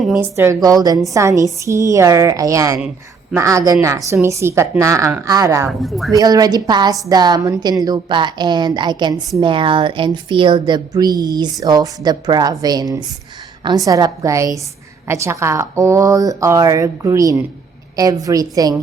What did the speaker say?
Mr. Golden Sun is here. Ayan, maaga na, sumisikat na ang araw. We already passed the Muntinlupa and I can smell and feel the breeze of the province. Ang sarap, guys. At saka all are green. Everything.